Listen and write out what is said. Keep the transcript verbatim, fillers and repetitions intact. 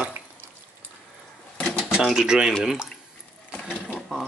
Time to drain them.